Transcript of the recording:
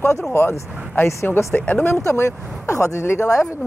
Quatro rodas. Aí sim eu gostei. É do mesmo tamanho, a roda de liga leve, do